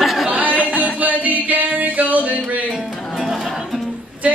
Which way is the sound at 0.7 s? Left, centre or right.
Right.